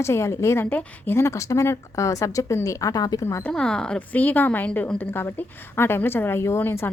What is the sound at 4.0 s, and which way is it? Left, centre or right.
Speech, left.